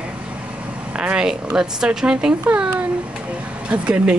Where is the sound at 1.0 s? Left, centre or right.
Right.